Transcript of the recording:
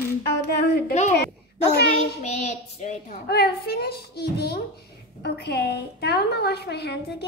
Oh no, No. 30 minutes later. Alright, we finished eating. Okay, now I'm gonna wash my hands again.